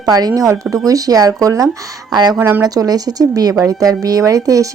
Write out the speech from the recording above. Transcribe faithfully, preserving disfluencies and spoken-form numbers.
পারিনি, অল্পটুকুই শেয়ার করলাম। আর এখন আমরা চলে এসেছি বিয়ে বাড়িতে। আর বিয়ে বাড়িতে এসে।